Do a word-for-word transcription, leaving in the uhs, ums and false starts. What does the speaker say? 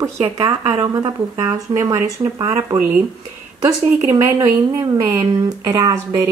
Εποχιακά αρώματα που βγάζουν μου αρέσουν πάρα πολύ. Το συγκεκριμένο είναι με raspberry.